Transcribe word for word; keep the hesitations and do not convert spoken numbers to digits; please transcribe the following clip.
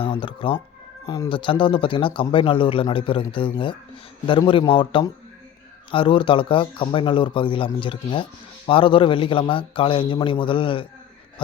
வந்திருக்கிறோம். இந்த சந்தை வந்து பார்த்திங்கன்னா கம்பைநல்லூரில் நடைபெறுதுங்க. தருமபுரி மாவட்டம் அரூர் தாலுக்கா கம்பைநல்லூர் பகுதியில் அமைஞ்சிருக்குங்க. வாரந்தோறும் வெள்ளிக்கிழமை காலை அஞ்சு மணி முதல்.